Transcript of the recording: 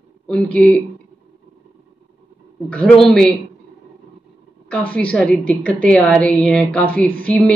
उनके घरों में काफ़ी सारी दिक्कतें आ रही हैं, काफ़ी फीमेल।